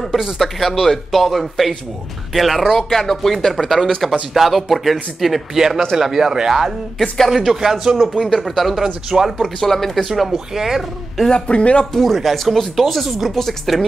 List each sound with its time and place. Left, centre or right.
0.1 s speech: centre
2.9 s speech: centre
5.9 s speech: centre
7.0 s speech: centre
8.1 s speech: centre
8.8 s speech: centre
9.6 s speech: centre
10.0 s speech: centre
11.2 s speech: left
11.8 s speech: centre